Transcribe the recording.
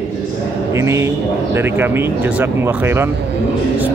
Ini dari kami, jazakumullah khairan.